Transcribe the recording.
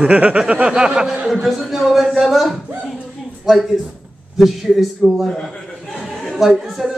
Who doesn't know of Endeavour, like, it's the shittest school ever. Like, instead of